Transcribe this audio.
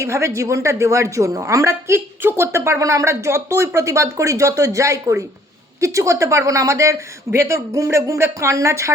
এইভাবে জীবনটা দেওয়ার জন্য। আমরা কিচ্ছু করতে পারবো না, আমরা যতই প্রতিবাদ করি, যত যাই করি, কিচ্ছু করতে পারবো না। আমাদের ভেতর গুমড়ে গুমড়ে কান্না ছাড়া।